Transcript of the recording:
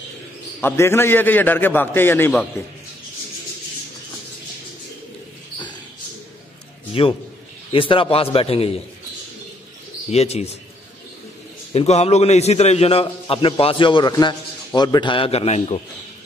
अब देखना यह है कि ये डर के भागते हैं या नहीं भागते। यूं इस तरह पास बैठेंगे ये चीज़। इनको हम लोगों ने इसी तरह जो है ना अपने पास जो है वो रखना है और बिठाया करना है इनको।